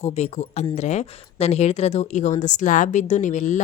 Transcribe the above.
ಹಾಕೋಬೇಕು ಅಂದರೆ ನಾನು ಹೇಳ್ತಿರೋದು, ಈಗ ಒಂದು ಸ್ಲ್ಯಾಬ್ ಇದ್ದು ನೀವೆಲ್ಲ.